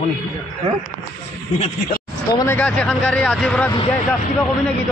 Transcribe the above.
তো মানে গাইছ, এখন গাড়ী আজিৰ পৰা বিদায়। জাষ্ট কিবা কবি নেকি?